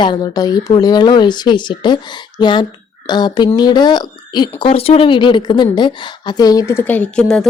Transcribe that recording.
ആയിരുന്നു കേട്ടോ. ഈ പുളിവെള്ളം ഒഴിച്ച് വെച്ചിട്ട് ഞാൻ പിന്നീട് കുറച്ചുകൂടെ വീഡിയോ എടുക്കുന്നുണ്ട്. അത് കഴിഞ്ഞിട്ട് ഇത് കഴിക്കുന്നത്.